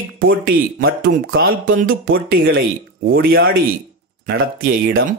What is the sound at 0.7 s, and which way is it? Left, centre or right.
Speech, right.